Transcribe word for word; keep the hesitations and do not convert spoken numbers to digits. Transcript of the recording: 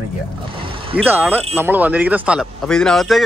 ഇതാണ് നമ്മൾ വന്നിരിക്കുന്ന സ്ഥലം. അപ്പോൾ ഇതിനകത്തേക്ക്.